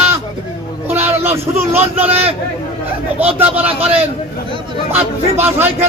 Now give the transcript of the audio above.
ওনার শুধু লন্ডনে অধ্যাপনা করেন, মাতৃভাষায়।